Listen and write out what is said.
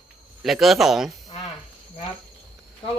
เลเกอร์2 นะครับ